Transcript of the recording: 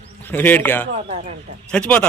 వేడికా? పోతారంట. చచ్చిపోతారు.